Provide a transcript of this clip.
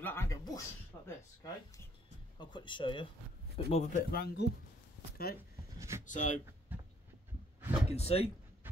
Like that, go whoosh, like this, okay? I'll quickly show you. A bit more of a bit of angle, okay? So, you can see.